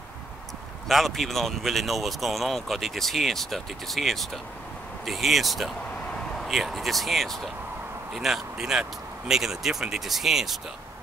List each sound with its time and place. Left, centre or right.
0.8 s a man's voice: centre